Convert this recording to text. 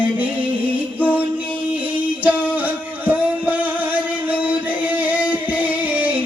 জ্ঞানী গুণী জন তোমার নূরেতে।